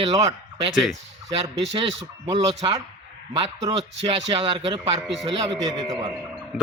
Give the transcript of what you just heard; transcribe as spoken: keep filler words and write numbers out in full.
লট package, তার বিশেষ মূল্য ছাড় মাত্র ছিয়াশি হাজার করে পার পিস হলে আমি দিয়ে দিতে পারবো।